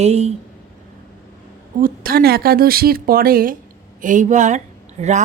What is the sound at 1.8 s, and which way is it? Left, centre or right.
Speech, right.